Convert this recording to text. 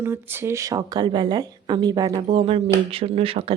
হচ্ছে সকালবেলায় আমি বানাবো আমার মেয়ের জন্য সকাল।